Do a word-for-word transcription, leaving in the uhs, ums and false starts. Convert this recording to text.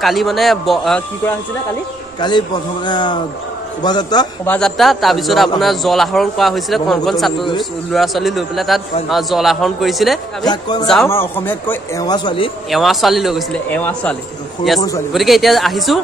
কালি মানে কি কৰা হৈছিলে কালি? কালি প্ৰথম শোভাযাত্ৰা শোভাযাত্ৰা, তাৰপিছত আপোনাৰ জল আহৰণ কৰা হৈছিলে, কণ কণ ছাত্ৰ ল'ৰা ছোৱালী লৈ পেলাই তাত জল আহৰণ কৰিছিলে। যাওঁ আমাৰ অসমীয়াত কয় এৱা ছোৱালী, এৱা ছোৱালী লৈ গৈছিলে, এৱা ছোৱালী। গতিকে এতিয়া আহিছো।